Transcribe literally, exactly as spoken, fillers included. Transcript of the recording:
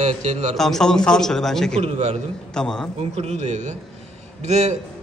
Evet, yediler. Un- un Tamam, sal- sal şöyle, ben kurdu- un çekeyim. kurdu verdim. Tamam. Un kurdu da yedi. Bir de.